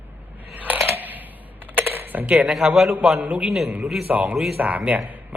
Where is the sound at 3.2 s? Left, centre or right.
Right.